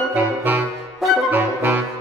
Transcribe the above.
(no speech)